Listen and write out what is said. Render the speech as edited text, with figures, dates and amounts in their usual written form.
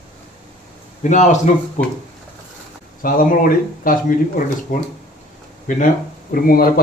പിന്നെ ആവശ്യത്തിന് ഉപ്പ്, സാധാ മുളക് പൊടി കാശ്മീരി 1 ടീസ്പൂൺ, പിന്നെ ഒരു 3-4.